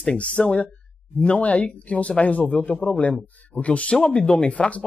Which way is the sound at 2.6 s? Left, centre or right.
Left.